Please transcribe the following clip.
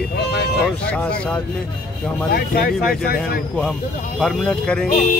और साथ साथ में जो हमारे डेली वेजर हैं उनको हम परमानेंट करेंगे।